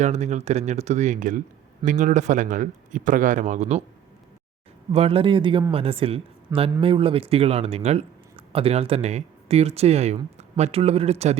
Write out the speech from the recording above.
ആണ് നിങ്ങൾ തിരഞ്ഞെടുത്തത് എങ്കിൽ നിങ്ങളുടെ ഫലങ്ങൾ ഇപ്രകാരമാകുന്നു. വളരെയധികം മനസ്സിൽ നന്മയുള്ള വ്യക്തികളാണ് നിങ്ങൾ. അതിനാൽ തന്നെ തീർച്ചയായും മറ്റുള്ളവരുടെ ചതി.